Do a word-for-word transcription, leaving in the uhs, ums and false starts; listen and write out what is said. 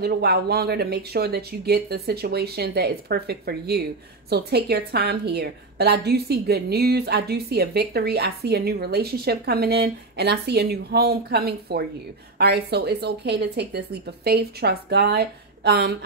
Little while longer to make sure that you get the situation that is perfect for you. So take your time here. But I do see good news. I do see a victory. I see a new relationship coming in, and I see a new home coming for you. All right, so it's okay to take this leap of faith. Trust God. Um,